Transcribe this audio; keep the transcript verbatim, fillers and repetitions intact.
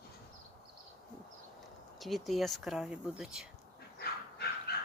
Квіти яскраві будуть.